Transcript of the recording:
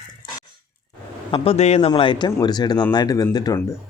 അപ്പോൾ ദേ നമ്മൾ ഐറ്റം ഒരു സൈഡ് നന്നായിട്ട് വെന്തിട്ടുണ്ട്.